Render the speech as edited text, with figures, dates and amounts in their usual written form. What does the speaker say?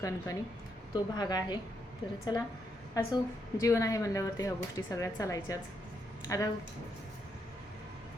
कणकणी तो भाग आहे. तर चला, असो, जीवन आहे म्हणल्यावरती ह्या गोष्टी सगळ्या चालायच्याच आता.